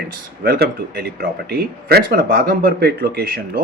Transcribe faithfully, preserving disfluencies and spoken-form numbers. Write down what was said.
Friends, welcome to Eli Property. Friends, మన బాగంబర్పేట్ లొకేషన్లో.